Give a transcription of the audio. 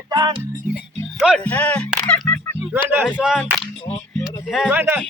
Good. Twende. Nice one. Twende.